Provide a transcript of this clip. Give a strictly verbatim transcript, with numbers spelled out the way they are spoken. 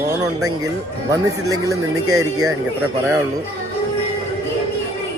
ഫോണുണ്ടെങ്കിൽ വന്നിച്ചില്ലെങ്കിലും നിന്ദിക്കാതിരിക്കുക, എനിക്ക് അത്രേ പറയാനുള്ളൂ.